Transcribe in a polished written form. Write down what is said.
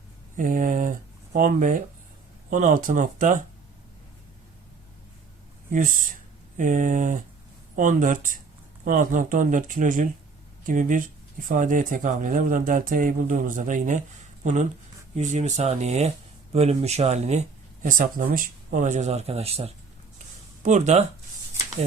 15 16.114 16.14 kilojül gibi bir ifadeye tekabül eder. Buradan delta E'yi bulduğumuzda da yine bunun 120 saniyeye bölünmüş halini hesaplamış olacağız arkadaşlar. Burada.